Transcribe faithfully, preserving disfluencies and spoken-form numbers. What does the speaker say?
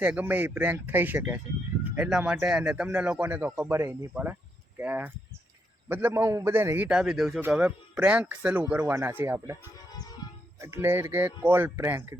ગમે એ પ્રેન્ક થઈ શકે છે એટલા માટે. અને તમને લોકોને તો ખબર નહીં પડે કે મતલબ હું બધાને હિટ આપી દઉં છું કે હવે પ્રેન્ક ચાલુ કરવાના છે આપણે, એટલે કે કોલ પ્રેન્ક.